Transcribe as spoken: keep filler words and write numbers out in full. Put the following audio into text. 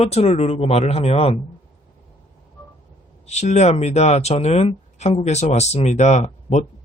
버튼을 누르고 말을 하면 "실례합니다. 저는 한국에서 왔습니다. 뭐,